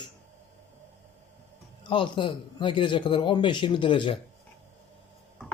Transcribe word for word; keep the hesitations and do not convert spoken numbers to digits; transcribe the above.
Altına girecek kadar on beş yirmi derece.